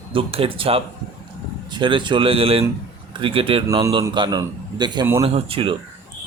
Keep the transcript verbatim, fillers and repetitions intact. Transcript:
দুঃখের ছাপ ছেড়ে চলে গেলেন ক্রিকেটের নন্দনকানন। দেখে মনে হচ্ছিল।